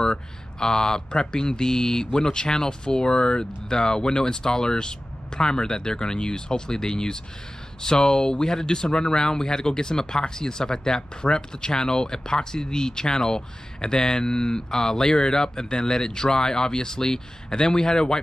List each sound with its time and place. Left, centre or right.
0.0 s speech: left